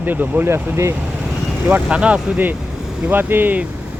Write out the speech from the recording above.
दे, डोंबिवली असू दे किंवा ठाणा असू दे किंवा ते.